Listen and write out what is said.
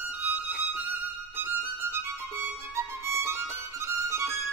(no speech)